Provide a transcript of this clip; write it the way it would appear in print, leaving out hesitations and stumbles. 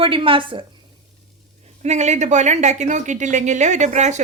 പൊടിമാസ്. നിങ്ങൾ ഇതുപോലെ ഉണ്ടാക്കി നോക്കിയിട്ടില്ലെങ്കിൽ ഒരു പ്രാവശ്യം.